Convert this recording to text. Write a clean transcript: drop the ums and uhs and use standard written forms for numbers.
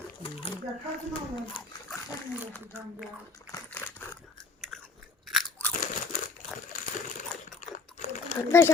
Ya kadın alın. Ben uğraşacağım ya. Arkadaşlar.